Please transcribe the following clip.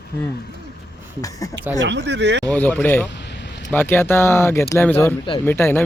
चालेल. हो, झोपडे आहे. बाकी आता घेतले आम्ही जोर मिठाई ना.